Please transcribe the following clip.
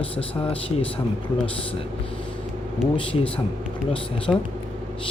4C3 플러스 5C3 플러스 해서.